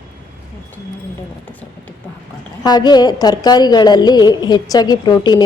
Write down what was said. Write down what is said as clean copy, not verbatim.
ಚೆನ್ನಾಗಿ ಉಂಡೆ ಬರುತ್ತೆ ಸ್ವಲ್ಪ ತುಪ್ಪ ಹಾಕ್ಕೊಂಡ್ರೆ. ಹಾಗೆ ತರಕಾರಿಗಳಲ್ಲಿ ಹೆಚ್ಚಾಗಿ ಪ್ರೋಟೀನ್.